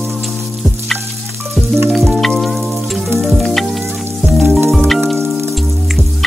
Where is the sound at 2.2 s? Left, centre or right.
Centre.